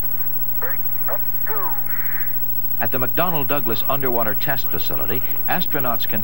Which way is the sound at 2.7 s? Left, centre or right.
Centre.